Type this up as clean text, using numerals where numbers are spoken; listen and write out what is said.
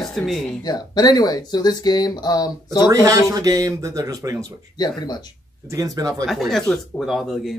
To me. Yeah, but anyway, so this game, it's a rehash of a game that they're just putting on Switch. Yeah, pretty much. It's a game that's been out for like 4 years. I think that's what's with all the games.